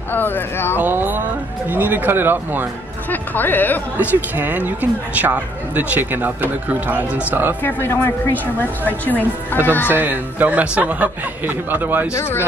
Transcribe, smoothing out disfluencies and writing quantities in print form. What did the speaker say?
Oh, yeah. Aw, you need to cut it up more. I can't cut it. Yes, you can. You can chop the chicken up in the croutons. Careful, you don't want to crease your lips by chewing. That's what I'm saying. Don't mess them up, babe. Otherwise, she's going to